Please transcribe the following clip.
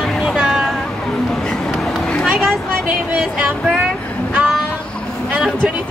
Hi guys, my name is Amber, and I'm 23.